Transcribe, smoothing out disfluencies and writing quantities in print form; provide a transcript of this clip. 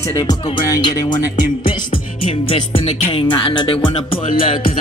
Said they fuck around, yeah, they wanna invest. Invest in the king. I know they wanna pull up, 'cause.